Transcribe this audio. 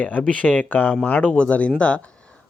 ಅಭಿಷೇಕ ಮಾಡುವುದರಿಂದ.